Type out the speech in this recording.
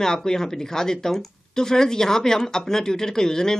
मैं आपको यहाँ पे दिखा देता हूँ। तो फ्रेंड्स यहाँ पे हम अपना ट्विटर का यूज़र नेम।